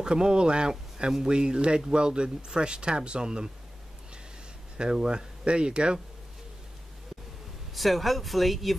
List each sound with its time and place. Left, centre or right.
0.0 s speech: right
4.9 s speech: centre
7.7 s speech: centre